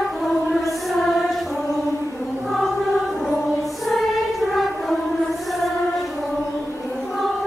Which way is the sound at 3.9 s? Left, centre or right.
Centre.